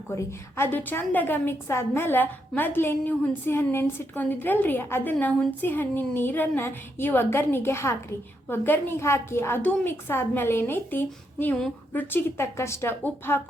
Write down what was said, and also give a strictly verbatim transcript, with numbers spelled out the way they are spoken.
ಹಾಕೋರಿ. ಅದು ಚಂದಾಗ ಮಿಕ್ಸ್ ಆದ್ಮೇಲೆ ಮೊದ್ಲೇನು ನೀವು ಹುಣಸೆ ಹಣ್ಣು ನೆನ್ಸಿಟ್ಕೊಂಡಿದ್ರಲ್ರಿ, ಅದನ್ನು ಹುಣಸೆ ಹಣ್ಣಿನ ನೀರನ್ನು ಈ ಒಗ್ಗರ್ಣಿಗೆ ಹಾಕ್ರಿ. ಒಗ್ಗರ್ಣಿಗೆ ಹಾಕಿ ಅದು ಮಿಕ್ಸ್ ಆದ್ಮೇಲೆ ಏನೈತಿ, ನೀವು ರುಚಿಗೆ ತಕ್ಕಷ್ಟು ಉಪ್ಪು ಹಾಕಿ.